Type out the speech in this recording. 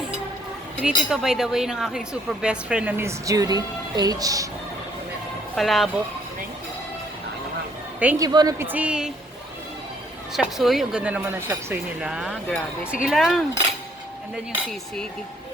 Treat ito, by the way, ng aking super best friend na Miss Judy H. Palabok. Thank you, bon appetit. Chop suey. Ang ganda naman ng chop suey nila. Grabe. Sige lang. And then yung sisig.